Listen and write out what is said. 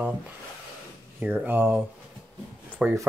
For your